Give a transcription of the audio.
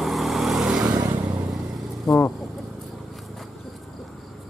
Oh.